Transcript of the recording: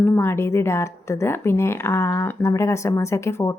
ഒന്നും ആഡ് ചെയ്തിടാത്തത്. പിന്നെ നമ്മുടെ കസ്റ്റമേഴ്സൊക്കെ ഫോട്ടോ.